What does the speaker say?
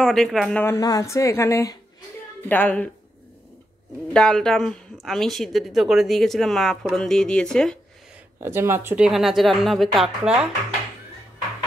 অনেক রান্না বান্না আছে এখানে। ডালটা আমি সিদ্ধ টিদ্ধ করে দিয়ে গেছিলাম, মা ফোড়ন দিয়ে দিয়েছে। আচ্ছা মাছুটে এখানে আজ রান্না হবে কাঁকড়া।